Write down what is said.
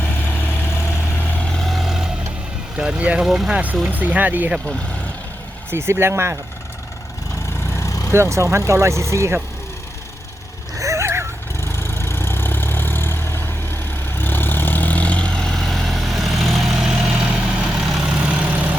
จอห์นเดียร์ครับผม 5045D ครับผม 40 แรงม้าครับ เครื่อง 2,900 ซีซีครับ